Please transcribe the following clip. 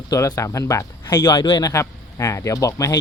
ตัวละ 3,000 บาท ให้ย่อยด้วยนะครับ เดี๋ยวบอกไม่ให้